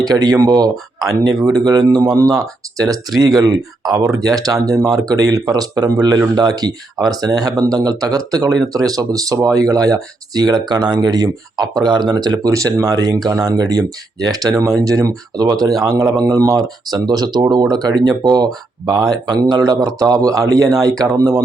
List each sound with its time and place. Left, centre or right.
0.0 s speech: right
2.2 s speech: right
12.5 s speech: right
12.8 s speech: right